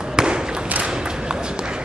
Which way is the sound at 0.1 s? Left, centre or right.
Centre.